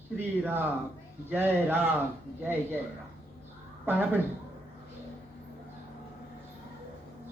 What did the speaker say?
श्रीराम जय राम जय जय राम. पाया पड.